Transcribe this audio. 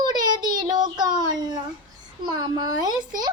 জুড়ে দিল কান্না। মামা এসে।